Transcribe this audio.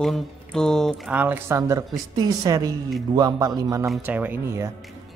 Untuk Alexandre Christie seri 2456 cewek ini ya.